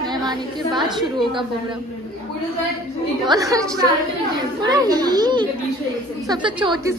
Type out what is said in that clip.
Ma'am आने के बाद शुरू होगा प्रोग्राम। पूरा ही सबसे छोटी।